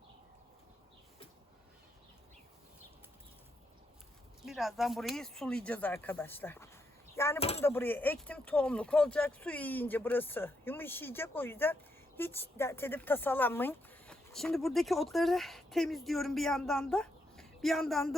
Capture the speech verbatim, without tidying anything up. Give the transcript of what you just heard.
Birazdan burayı sulayacağız arkadaşlar. Yani bunu da buraya ektim. Tohumluk olacak. Suyu yiyince burası yumuşayacak. O yüzden hiç dert edip tasalanmayın. Şimdi buradaki otları temizliyorum bir yandan da. Bir yandan da.